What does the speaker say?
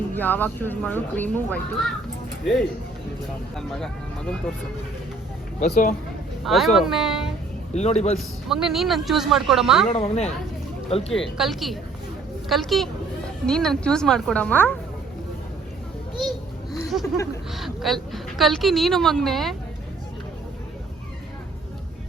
ಯಾವಾಗ ಚೂಸ್ ಮಾಡೋದು? Cream, white. ನನ್ನ ಮಗನ್ ತೋರ್ಸು. ಬಸ್ಸು. ಹಾಯ್ ಮಗ್ನೆ. ಇಲ್ಲಿ ನೋಡಿ ಬಸ್. ಮಗ್ನೆ, ನೀನ್ ನನ್ ಚೂಸ್ ಮಾಡ್ಕೊಡಮ್ಮ. ಇಲ್ಲಿ ನೋಡು ಮಗನೇ, ಕಲ್ಕಿ. ಕಲ್ಕಿ, ಕಲ್ಕಿ, ನೀನ್ ನನ್ ಚೂಸ್ ಮಾಡ್ಕೊಡಮ್ಮ. ಕಲ್ಕಿ ನೀನು ಮಗ್ನೆ.